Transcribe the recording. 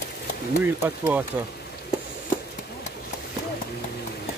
Real hot water.